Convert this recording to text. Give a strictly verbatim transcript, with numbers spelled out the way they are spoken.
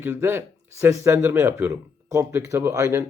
Şekilde seslendirme yapıyorum. Komple kitabı aynen.